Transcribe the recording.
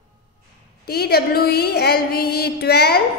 TWELVE 12.